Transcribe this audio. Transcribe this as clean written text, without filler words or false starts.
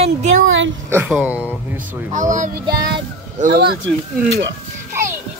I'm doing. Oh, you sweet. I love you, Dad. I love you too. Hey.